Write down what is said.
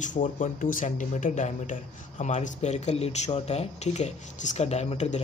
4.2 centimetre diameter. हमारी spherical lead shot है, ठीक है, जिसका डायमीटर दे।